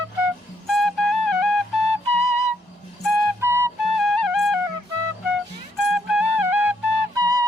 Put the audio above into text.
(no speech)